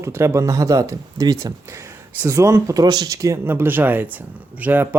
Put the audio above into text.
Треба нагадати. Дивіться, сезон потрошечки наближається. Вже.